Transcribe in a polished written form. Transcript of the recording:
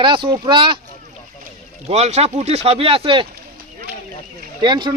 চোপড়া গলসা পুঁটি সবই আছে, টেনশন।